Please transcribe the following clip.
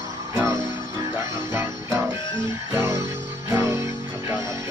Down, up, down, up, down, down, down, down, up, down, up,